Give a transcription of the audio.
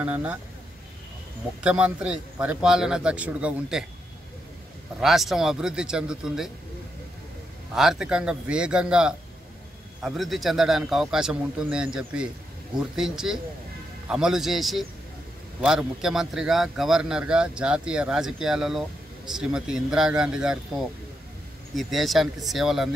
ముఖ్యమంత్రి పరిపాలన దక్షుడుగా ఉంటే రాష్ట్రం అభివృద్ధి చెందుతుంది, ఆర్థికంగా వేగంగా అభివృద్ధి చెందడానికి అవకాశం ఉంటుంది అని చెప్పి గుర్తించి అమలు చేసి వారు ముఖ్యమంత్రిగా, గవర్నర్గా జాతీయ రాజకీయాలలో శ్రీమతి ఇందిరాగాంధీ గారితో ఈ దేశానికి సేవలు.